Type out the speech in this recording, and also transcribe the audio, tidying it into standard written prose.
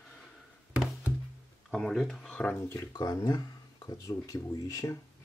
Амулет Хранитель камня Кадзу Кибуиси.